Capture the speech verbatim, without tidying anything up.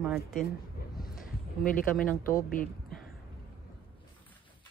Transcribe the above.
Martin. Bumili kami ng tubig.